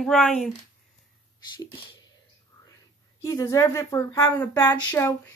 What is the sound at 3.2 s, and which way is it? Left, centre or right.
Speech, centre.